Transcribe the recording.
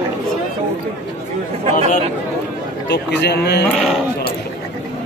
Bozor 950 so'rabdi.